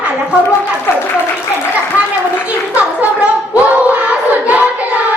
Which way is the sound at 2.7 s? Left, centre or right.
Right.